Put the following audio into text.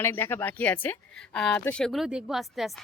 অনেক দেখা বাকি আছে, তো সেগুলো দেখবো আস্তে আস্তে।